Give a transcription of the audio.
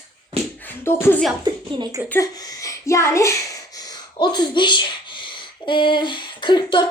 9 yaptık, yine kötü. Yani 35 44.